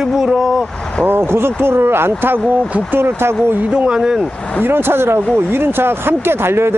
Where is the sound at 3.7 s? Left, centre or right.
Centre.